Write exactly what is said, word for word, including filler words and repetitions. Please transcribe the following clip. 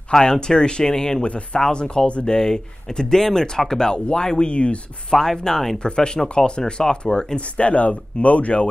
Hi, I'm Terry Shanahan with a thousand calls a day, and today I'm gonna talk about why we use five nine professional call center software instead of Mojo.